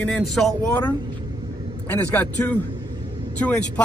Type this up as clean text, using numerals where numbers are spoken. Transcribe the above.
In salt water, and it's got two inch